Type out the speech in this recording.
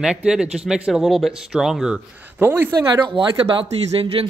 Connected, it just makes it a little bit stronger. The only thing I don't like about these engines